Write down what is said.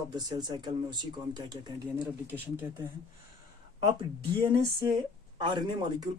Of the cell cycle में, उसी को हम क्या कहते हैं? डीएनए रेप्लिकेशन कहते हैं। अब डीएनए से आरएनए मॉलिक्यूल।